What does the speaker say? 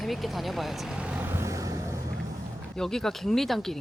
재밌게 다녀봐야지. 여기가 갱리단길.